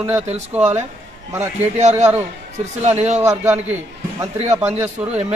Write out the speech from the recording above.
ఉన్నాయో తెలుసుకోవాలి. మన కేటీఆర్ గారు సిరిసిల్ల నియోజకవర్గానికి మంత్రిగా పనిచేస్తారు.